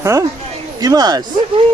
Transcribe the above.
হ্যাঁ, কি মাছ?